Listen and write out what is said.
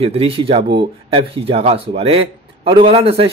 သတိရှိကြဖို့ F ဟီဂျာကဆိုပါတယ်။ အောက်တိုဘာလ28